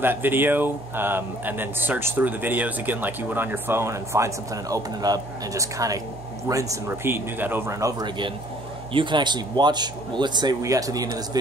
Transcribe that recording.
That video, and then search through the videos again like you would on your phone and find something and open it up and just kind of rinse and repeat and do that over and over again. You can actually watch, well, let's say we got to the end of this video.